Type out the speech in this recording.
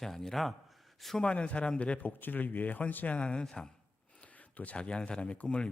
아니라 수많은 사람들의 복지를 위해 헌신하는 삶, 또 자기 한 사람의 꿈을